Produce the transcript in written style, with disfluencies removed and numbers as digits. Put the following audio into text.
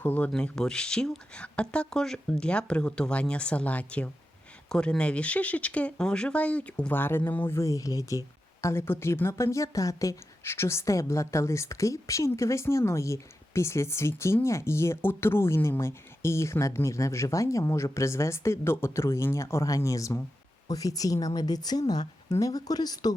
Холодних борщів, а також для приготування салатів. Кореневі шишечки вживають у вареному вигляді. Але потрібно пам'ятати, що стебла та листки пшінки весняної після цвітіння є отруйними, і їх надмірне вживання може призвести до отруєння організму. Офіційна медицина не використовує